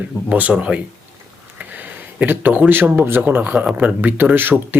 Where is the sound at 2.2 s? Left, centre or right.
Right.